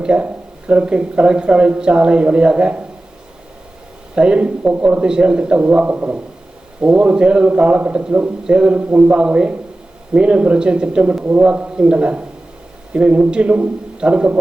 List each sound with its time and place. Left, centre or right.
0.0 s speech: right
4.1 s a man's voice: right
6.8 s a man's voice: right
9.1 s speech: right